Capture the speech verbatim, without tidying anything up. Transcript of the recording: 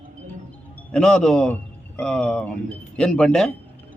ಏನೋ ಅದು ಏನು ಬಂಡೆ.